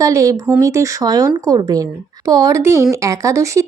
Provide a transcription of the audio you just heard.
কালে ভূমিতে শয়ন করবেন। পরদিন একাদশী।